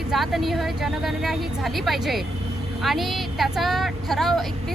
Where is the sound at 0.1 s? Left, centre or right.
Centre.